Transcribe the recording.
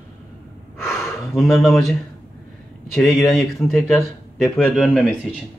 Bunların amacı içeriye giren yakıtın tekrar depoya dönmemesi için.